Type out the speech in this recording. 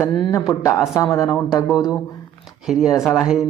ಸಣ್ಣ ಪುಟ್ಟ ಅಸಮಾಧಾನ ಉಂಟಾಗಬಹುದು. ಹಿರಿಯರ ಸಲಹೆಯಿಂದ.